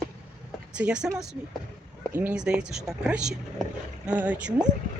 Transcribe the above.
Це я сама собі. І мені здається, що так краще. Чому?